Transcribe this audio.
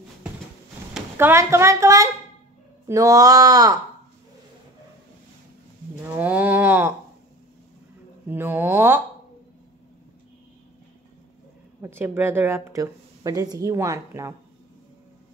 Come on, come on, come on. No. No. No. What's your brother up to? What does he want now?